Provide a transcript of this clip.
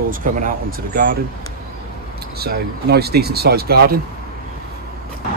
Doors coming out onto the garden. So nice, decent sized garden.